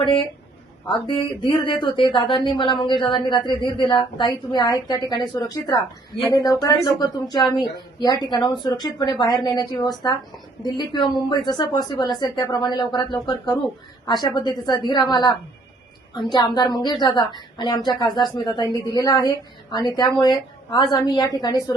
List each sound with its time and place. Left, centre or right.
0.9 s a woman's voice: centre